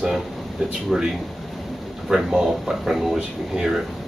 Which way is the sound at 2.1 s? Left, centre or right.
Centre.